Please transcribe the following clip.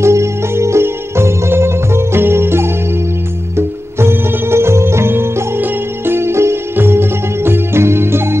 (no speech)